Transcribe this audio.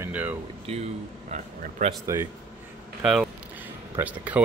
Window we do. All right, we're gonna press the pedal, press the